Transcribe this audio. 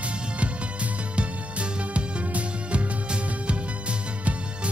(no speech)